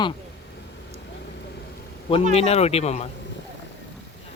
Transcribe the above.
ಒಂದ್ ಮೀನ ರೋಟಿ ಮಮ್ಮ.